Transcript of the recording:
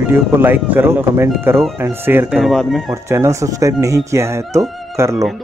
Video को like करो, comment करो एंड शेयर करो बाद में, और चैनल सब्सक्राइब नहीं किया है तो कर लो।